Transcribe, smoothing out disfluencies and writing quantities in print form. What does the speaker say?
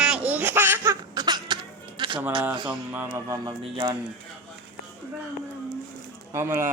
อีก สมราสมมาปะปะมิยัน พระมาลา